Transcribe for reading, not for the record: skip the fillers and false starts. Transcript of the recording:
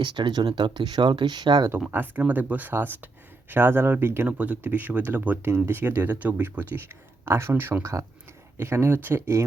Study জোনের তরফ থেকে সকলকে স্বাগতম। আজকে আমরা দেখব সাস্ট শাহজালাল বিজ্ঞান ও প্রযুক্তি বিশ্ববিদ্যালয় ভর্তি নির্দেশিকা 2024-25 আসন সংখ্যা। এখানে হচ্ছে এ।